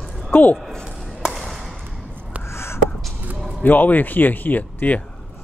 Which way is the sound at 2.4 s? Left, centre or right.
Left.